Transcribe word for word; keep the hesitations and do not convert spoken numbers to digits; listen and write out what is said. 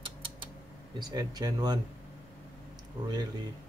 It's eight Gen one. Really.